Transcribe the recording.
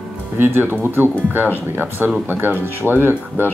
Видя эту бутылку, каждый, абсолютно каждый человек, даже